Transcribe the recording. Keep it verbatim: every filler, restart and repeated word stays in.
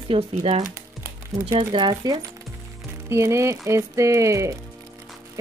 Preciosidad. Muchas gracias. Tiene este...